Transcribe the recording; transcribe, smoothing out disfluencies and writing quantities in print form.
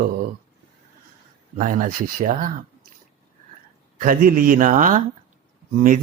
నాయన శిష్య, కదిలీనా.